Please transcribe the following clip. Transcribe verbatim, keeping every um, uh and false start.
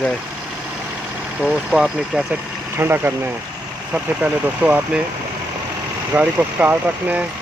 जाए तो उसको आपने कैसे ठंडा करना है। सबसे पहले दोस्तों आपने गाड़ी को स्टार्ट रखना है।